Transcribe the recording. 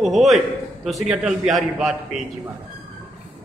હોય તો શ્રી અટલ બિહારી વાજપેયીજી મહારાજ.